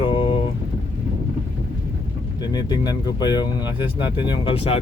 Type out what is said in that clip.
So tinitingnan ko pa yung assess natin yung kalsada.